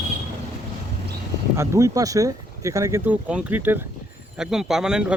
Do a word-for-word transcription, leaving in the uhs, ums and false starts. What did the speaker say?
আর দুই পাশে এখানে কিন্তু কংক্রিটের একদম পার্মানেন্টভাবে।